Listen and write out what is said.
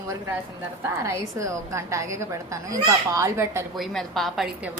Homework రాసిన తర్వాత rice ఒక గంట ఆగాక పెడతాను. ఇంకా పాలు పెట్టాలి పొయ్యి మీద, పాప అడిగితే.